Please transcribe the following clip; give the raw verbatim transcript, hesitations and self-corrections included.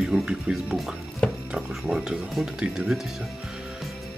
Групі Facebook також можете заходити і дивитися.